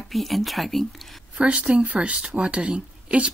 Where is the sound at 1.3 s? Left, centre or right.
Right.